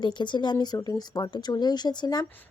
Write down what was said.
দেখেছিলে আমি শুটিং স্পটে চলে এসেছিলাম।